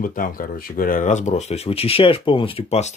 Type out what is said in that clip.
Там, короче говоря, разброс. То есть вычищаешь полностью пастой.